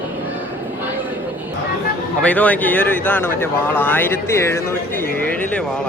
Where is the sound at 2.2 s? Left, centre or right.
Centre.